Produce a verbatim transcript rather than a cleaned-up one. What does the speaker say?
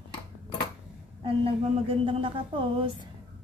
Ang nagmamagandang nakapost.